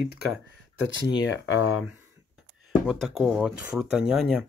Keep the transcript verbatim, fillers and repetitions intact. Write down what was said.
Точнее, а, вот такого вот фрутоняня.